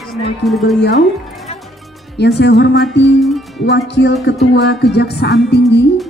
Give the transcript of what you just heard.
Mewakili beliau, yang saya hormati Wakil Ketua Kejaksaan Tinggi.